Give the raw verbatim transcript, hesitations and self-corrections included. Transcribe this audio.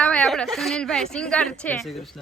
હવે આપણા સુનિલભાઈ સિંગર છે.